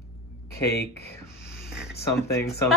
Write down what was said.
Cake, something, something.